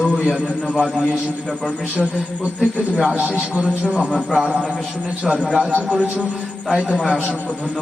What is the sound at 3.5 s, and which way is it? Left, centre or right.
Speech, right.